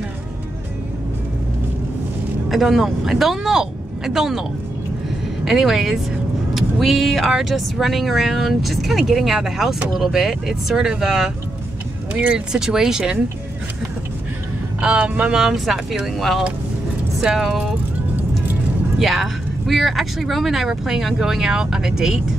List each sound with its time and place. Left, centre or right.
2.5 s speech: centre
14.8 s speech: centre
15.4 s speech: centre
18.9 s speech: centre